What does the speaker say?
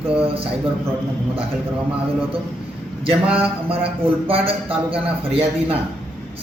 Cyber ફ્રોડનો ગુનો દાખલ કરવામાં આવેલો હતો, જેમાં અમારા ઓલપાડ તાલુકાના ફરિયાદીના.